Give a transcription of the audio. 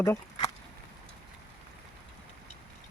দাও।